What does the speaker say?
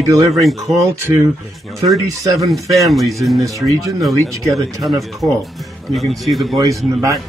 Delivering coal to 37 families in this region. They'll each get a ton of coal. You can see the boys in the back.